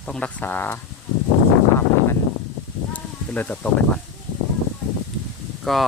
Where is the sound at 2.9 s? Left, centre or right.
Left.